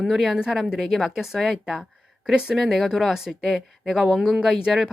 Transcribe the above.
윷놀이하는 사람들에게 맡겼어야 했다. 그랬으면 내가 돌아왔을 때 내가 원금과 이자를